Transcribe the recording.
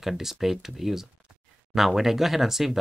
can display it to the user. Now, when I go ahead and save